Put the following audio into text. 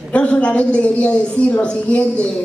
Yo solamente quería decir lo siguiente.